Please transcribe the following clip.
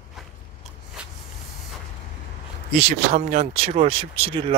23년 7월 17일.